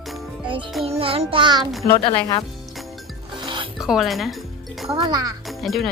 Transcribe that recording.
ไอศครีมน้ำตาล รสอะไรครับ โคอะไรนะ โคลา ไหนดูหน่อย。